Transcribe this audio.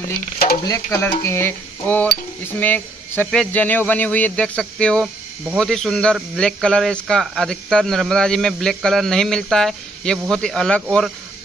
Black colour के है और इसमें सफ़ेद जनेऊ बनी हुई है, देख सकते हो। बहुत ही सुंदर ब्लैक कलर है इसका। अधिकतर नर्मदा जी में ब्लैक कलर नहीं मिलता है, ये बहुत ही अलग और।